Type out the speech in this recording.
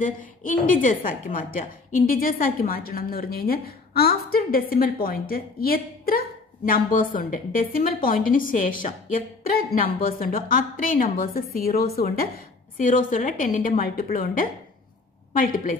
Integers ആക്കി മാറ്റുക. Integers ആക്കി മാറ്റണം എന്ന് പറഞ്ഞു കഴിഞ്ഞാൽ after decimal point എത്ര നമ്പേഴ്സ് ഉണ്ട്, ഡെസിമൽ പോയിന്റിന് ശേഷം എത്ര നമ്പേഴ്സ് ഉണ്ടോ അത്രയും നമ്പേഴ്സ് സീറോസും ഉണ്ട്, സീറോസുള്ള 10-ന്റെ മൾട്ടിപ്പിളും ഉണ്ട്, മൾട്ടിപ്ലൈ.